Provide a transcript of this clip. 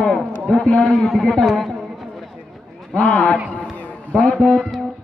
दो खिलाड़ी विजेता हुए। हाँ, बहुत बहुत।